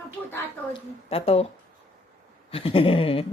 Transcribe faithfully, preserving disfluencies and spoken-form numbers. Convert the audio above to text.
พูดตาโตสิ ตาโต